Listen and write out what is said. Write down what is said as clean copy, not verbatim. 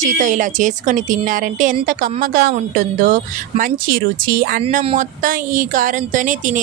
ఇలా చేసుకొని తిన్నారంటే ఎంత కమ్మగా ఉంటుందో, మంచి రుచి. అన్నం మొత్తం ఈ కారంతోనే తినే.